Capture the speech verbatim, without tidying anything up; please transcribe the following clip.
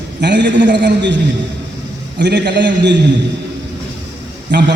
ഞാനതിലേക്കൊന്നും കടക്കാൻ ഉദ്ദേശിക്കുന്നില്ല. അതിലേക്കല്ല ഞാൻ ഉദ്ദേശിക്കുന്നത്. ഞാൻ.